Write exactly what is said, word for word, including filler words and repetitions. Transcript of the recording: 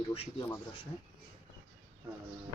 রশিদিয়া মাদ্রাসায়। আহ,